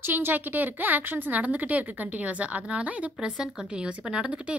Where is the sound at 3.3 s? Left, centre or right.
Centre.